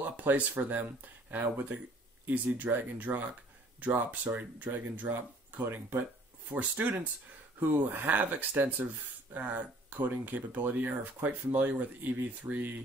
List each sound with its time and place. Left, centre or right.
0.0 s speech: right